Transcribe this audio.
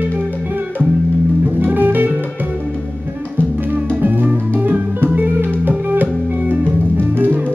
(no speech)